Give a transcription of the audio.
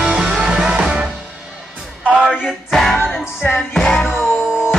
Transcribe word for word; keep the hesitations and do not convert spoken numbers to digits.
Are you down in San Diego?